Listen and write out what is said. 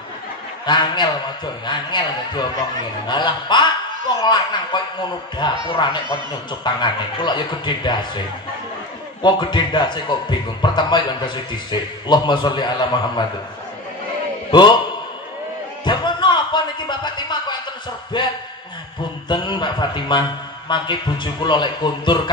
Angel wedok, angel diomong ngene. Alah Pak, wong lanang koyo ngono dapurane kon nyucup tangane. Kula ya gedhe ndase. Wong gedhe ndase kok bingung. Pertama ya ndase dhisik. Allahumma sholli ala Muhammad. Bu, damel napa niki Mbak Fatimah kok enten serbet? Ngapunten Mbak Fatimah, mangke bojo kula lek kondur.